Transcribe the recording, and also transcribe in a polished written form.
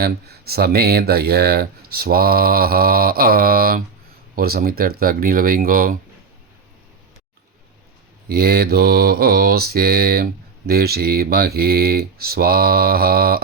சமேதய ஸ்வாஹா. ஒரு சமயத்தை எடுத்து அக்னியில் வைங்கோ. ஏதோஸ்யே திஷிமஹி ஸ்வாஹா.